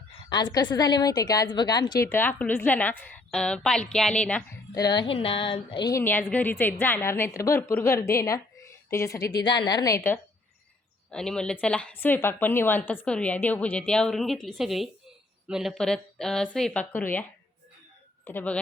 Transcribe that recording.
आज कसं झालं माहिती आहे का? आज बघा, आमच्या इथं अकलूजला ना पालखी आले ना, तर ह्यांनी आज घरीच आहेत, जाणार नाही तर भरपूर गर्दी आहे ना, त्याच्यासाठी ती जाणार नाही तर. आणि म्हणलं चला, स्वयंपाक पण निवांतच करूया. देवपूजा ती आवरून घेतली सगळी, म्हणलं परत स्वयंपाक करूया. तर बघा.